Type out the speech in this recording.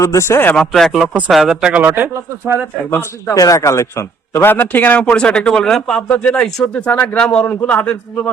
উদ্দেশ্যে মাত্র 1,06,000 টাকা লটে। 1,06,000 টাকা একদম সেরা কালেকশন। তো ভাই, আপনার ঠিকানা এবং পরিচয়টা একটু বলবেন। পাবনা জেলা, ঈশ্বরদী থানা, গ্রাম অরণখোলা, হাটের পূর্ব।